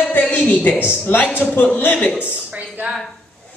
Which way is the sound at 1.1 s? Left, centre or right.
Left.